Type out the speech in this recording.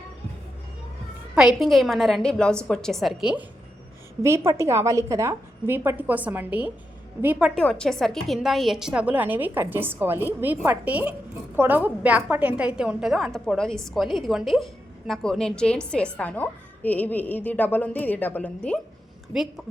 Piping ఏమన్నారండి బ్లౌజ్కి వచ్చేసరికి వీ పట్టి కావాలి కదా, వీ పట్టి కోసం అండి. వీ పట్టి వచ్చేసరికి కింద ఈ హెచ్చు తగులు అనేవి కట్ చేసుకోవాలి. వీ పట్టి పొడవు బ్యాక్ పార్ట్ ఎంత అయితే ఉంటుందో అంత పొడవు తీసుకోవాలి. ఇదిగోండి, నేను జెయింట్స్ వేస్తాను. ఇది డబల్ ఉంది, ఇది డబల్ ఉంది.